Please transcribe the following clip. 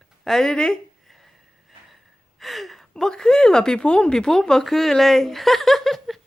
ไอ้ดิบ่คือว่ะพี่ภูมิพี่ภูมิบ่คือเลย